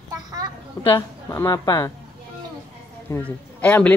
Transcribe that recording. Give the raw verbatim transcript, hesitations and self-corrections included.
Udah, mama apa? Sini sini. Eh, ambilin.